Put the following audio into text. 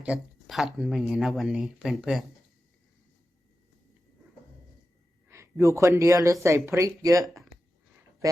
จะผัดหมี่นะวันนี้เพื่อนๆ อยู่คนเดียวเลยใส่พริกเยอะ